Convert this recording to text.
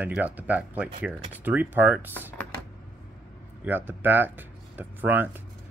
Then you got the back plate here. It's three parts. You got the back, the front,